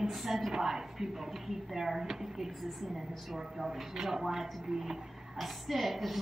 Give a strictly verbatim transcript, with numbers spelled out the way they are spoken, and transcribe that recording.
Incentivize people to keep their existing and historic buildings. We don't want it to be a stick. There's